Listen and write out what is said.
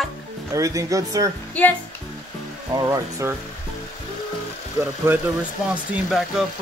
Everything good, sir? Yes. All right, sir. Gotta put the response team back up.